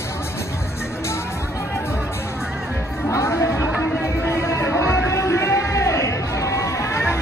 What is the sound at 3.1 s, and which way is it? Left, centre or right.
Chatter, left.